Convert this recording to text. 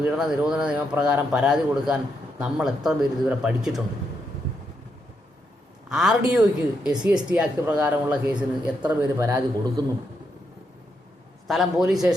പീഡന നിരോധന നിയമപ്രകാരം പരാതി കൊടുക്കാൻ നമ്മൾ എത്ര പേര് ഇതുവരെ പഠിച്ചിട്ടുണ്ട്? RDOയ്ക്ക് SC/ST act പ്രകാരമുള്ള കേസിന് എത്ര പേര് പരാതി കൊടുക്കുന്നുണ്ട്? സ്ഥലം പോലീസ്.